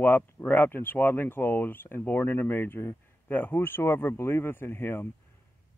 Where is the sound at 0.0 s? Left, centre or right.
Left.